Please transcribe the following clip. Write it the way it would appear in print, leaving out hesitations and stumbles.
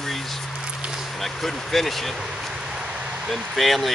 And I couldn't finish it. Then family